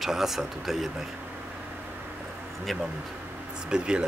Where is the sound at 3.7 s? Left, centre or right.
Centre.